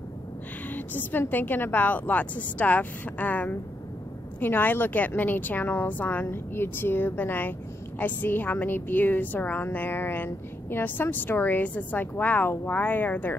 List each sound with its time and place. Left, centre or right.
0.7 s a woman's voice: left